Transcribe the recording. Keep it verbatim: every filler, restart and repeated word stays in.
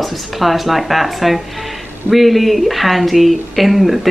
Of suppliers like that, so really handy in